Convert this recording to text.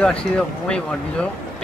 Ha sido muy bonito.